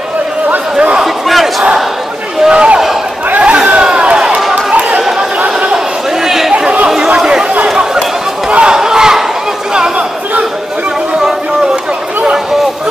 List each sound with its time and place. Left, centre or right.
1.0 s battle cry: centre
2.5 s a sound: right
4.6 s chatter: right
6.2 s a sound: centre
7.2 s chatter: centre
8.5 s battle cry: right
8.7 s battle cry: centre